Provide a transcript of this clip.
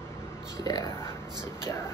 Yeah, it's like,